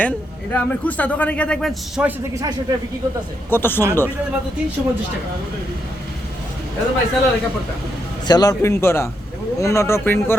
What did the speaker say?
এটা আমি খুচরা দোকানে গিয়ে দেখবেন 600 থেকে 700 টাকা বিক্রি করতেছে। কত সুন্দর। মাত্র 350 টাকা। এটা ভাই সেলারের কাপড়টা। সেলার প্রিন্ট করা, অন্যটা প্রিন্ট করা।